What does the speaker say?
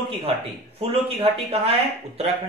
की घाटी, फूलों की घाटी कहाँ है? उत्तराखंड।